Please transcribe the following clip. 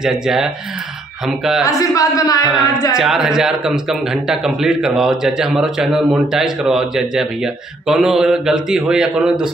जाए हमका आशीर्वाद बनाए। हाँ, 4000 कम से कम घंटा कंप्लीट करवाओ जाए, हमारा चैनल मोनेटाइज करवाओ जाए भैया। कोनो गलती हो या कोनो।